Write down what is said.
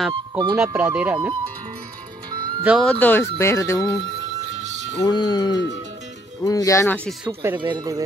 Como una pradera, ¿no? Todo es verde, un llano así súper verde, verde.